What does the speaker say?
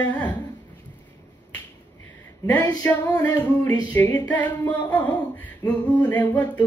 内緒なふりしても胸は。